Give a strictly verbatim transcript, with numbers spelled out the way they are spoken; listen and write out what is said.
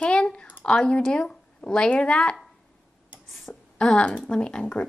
All you do, layer that. Um, let me ungroup.